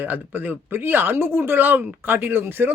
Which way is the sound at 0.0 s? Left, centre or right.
Right.